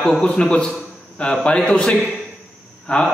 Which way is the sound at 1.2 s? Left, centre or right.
Centre.